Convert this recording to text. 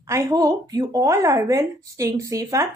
I hope you all are well, staying safe and